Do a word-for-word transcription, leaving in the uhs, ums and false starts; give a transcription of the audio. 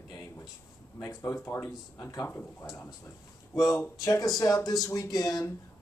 Game, which makes both parties uncomfortable, quite honestly. Well, check us out this weekend.